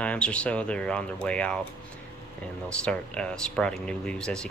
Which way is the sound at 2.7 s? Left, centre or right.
Centre.